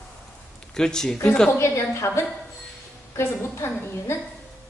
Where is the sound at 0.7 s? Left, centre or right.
Centre.